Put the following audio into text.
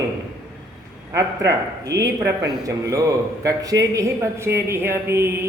అత్ర ఈ ప్రపంచంలో కక్షేభిః పక్షేభిః అపి.